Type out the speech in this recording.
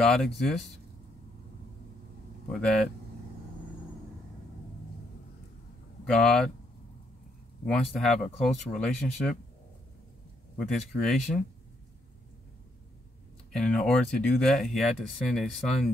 God exists, but that God wants to have a close relationship with his creation. And in order to do that, he had to send his son,